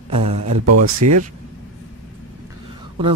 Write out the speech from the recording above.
البواسير.